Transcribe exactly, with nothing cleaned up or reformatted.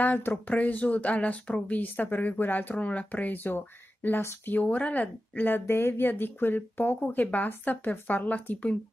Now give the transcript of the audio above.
L'altro preso alla sprovvista perché quell'altro non l'ha preso, la sfiora, la, la devia di quel poco che basta per farla tipo.